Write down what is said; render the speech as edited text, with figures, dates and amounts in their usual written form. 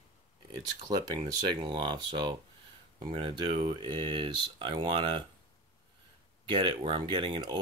It's clipping the signal off, so what I'm going to do is I want to get it where I'm getting an